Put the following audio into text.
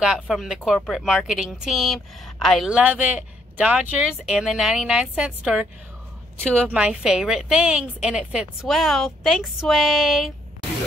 Got from the corporate marketing team. I love it. Dodgers and the 99-cent store. Two of my favorite things, and it fits well. Thanks, Sway.